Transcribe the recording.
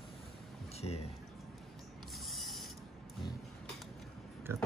โอเค ก็